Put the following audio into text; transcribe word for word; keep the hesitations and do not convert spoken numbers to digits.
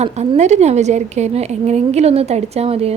അന്നേരം ഞാൻ വിചാരിക്കുമായിരുന്നു എങ്ങനെയെങ്കിലും ഒന്ന് തടിച്ചാൽ മതി.